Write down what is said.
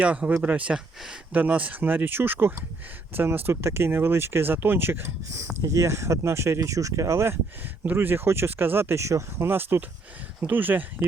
Я вибрався до нас на річушку. Це у нас тут такий невеличкий затончик є від нашої річушки. Але, друзі, хочу сказати, що у нас тут дуже і